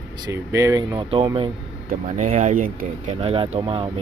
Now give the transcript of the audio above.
Si beben, no tomen, que maneje a alguien que no haya tomado.